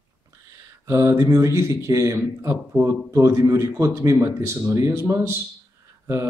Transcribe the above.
Δημιουργήθηκε από το δημιουργικό τμήμα της ενορίας μας.